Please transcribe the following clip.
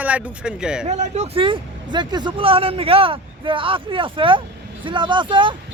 মেলায় ঢুকছেন কে? মেলায় ঢুকছি যে কিছু পোলাহানের নিগা যে আখরি আছে, জিলাপ আছে।